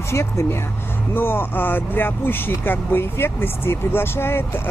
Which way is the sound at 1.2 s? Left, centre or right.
Left.